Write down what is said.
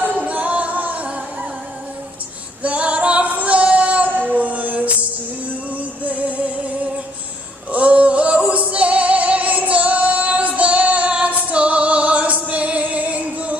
Night that our flag was still there. Oh, say does that star-spangled